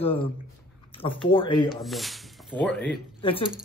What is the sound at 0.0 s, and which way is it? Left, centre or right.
A man's voice, centre.